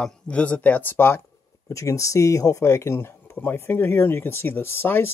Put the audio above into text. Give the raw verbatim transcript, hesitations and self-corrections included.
Visit that spot. But you can see, hopefully I can put my finger here and you can see the size.